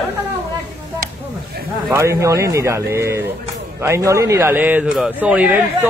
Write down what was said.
ဘာတွေမျောလင့်နေတာလဲတဲ့။ဘာတွေမျောလင့်နေတာလဲဆိုတော့စော်တွေပဲ။